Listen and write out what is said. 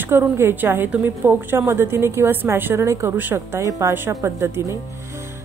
करून घ्यायचे आहे. तुम्ही पोकच्या मदतीने किंवा स्मॅशरने करू शकता. हे पहा, अशा पद्धतीने.